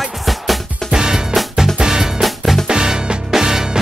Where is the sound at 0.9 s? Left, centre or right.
Right.